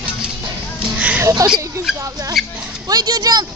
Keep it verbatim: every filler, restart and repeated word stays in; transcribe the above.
Okay, you can stop now. Wait, do a jump.